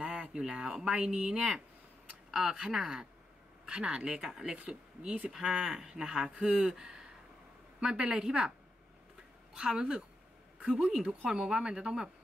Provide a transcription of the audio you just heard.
แรกอยู่แล้ว ใบนี้เนี่ย ขนาดเล็กอะเล็กสุด 25 นะคะ คือ มันเป็นอะไรที่แบบ ความรู้สึก คือผู้หญิงทุกคนมองว่ามันจะต้องแบบ